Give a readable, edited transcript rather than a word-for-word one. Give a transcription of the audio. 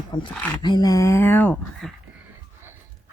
ความสะอาดให้แล้วค่ะ